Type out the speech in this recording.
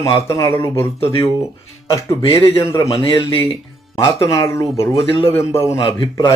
ಮಾತನಾಡಲು ಬರುತ್ತದೆಯೋ ಅಷ್ಟು ಬೇರೆ ಜನರ ಮನೆಯಲ್ಲಿ ಮಾತನಾಡಲು ಬರುವುದಿಲ್ಲವೆಂಬ ಅವನ ಅಭಿಪ್ರಾಯ.